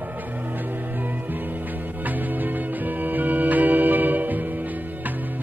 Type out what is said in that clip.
(no speech)